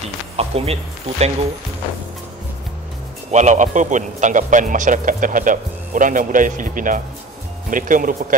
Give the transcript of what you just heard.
I commit to tango. Walau apa pun tanggapan masyarakat terhadap orang dan budaya Filipina, mereka merupakan